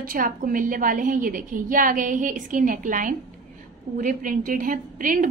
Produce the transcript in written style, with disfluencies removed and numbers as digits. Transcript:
अच्छे आपको मिलने वाले हैं। ये देखिए, ये आ गए हैं इसकी नेकलाइन, पूरे प्रिंटेड हैं, प्रिंट।